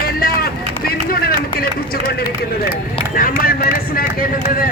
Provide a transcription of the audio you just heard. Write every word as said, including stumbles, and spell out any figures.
എല്ലാം പിന്തുണ നമുക്ക് ലഭിച്ചുകൊണ്ടിരിക്കുന്നത്. നമ്മൾ മനസ്സിലാക്കേണ്ടുന്നത്.